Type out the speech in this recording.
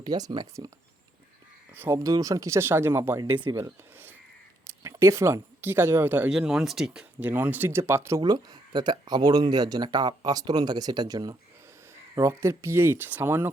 Gluteus Maximus. শব্দ দূষণ কিসের সাহায্যে মাপা হয়? ডেসিবেল। টেফলন কী কাজে ব্যবহৃত হয়? ওই যে ননস্টিক যে পাত্রগুলো, তাতে আবরণ দেওয়ার জন্য একটা আস্তরণ থাকে, সেটার জন্য। রক্তের পিএইচ সামান্য।